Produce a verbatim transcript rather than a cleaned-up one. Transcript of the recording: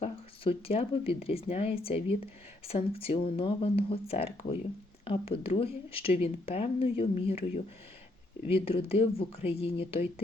Суттєво відрізняється від санкціонованого церквою, а по-друге, що він певною мірою відродив в Україні той.